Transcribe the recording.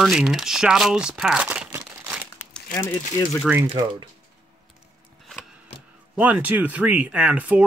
Burning Shadows pack. And it is a green code. 1, 2, 3, and 4.